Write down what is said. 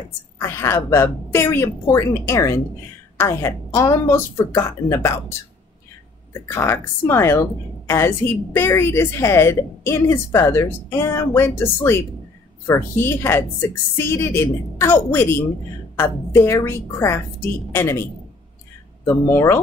I have a very important errand I had almost forgotten about." The cock smiled as he buried his head in his feathers and went to sleep, for he had succeeded in outwitting a very crafty enemy. The moral?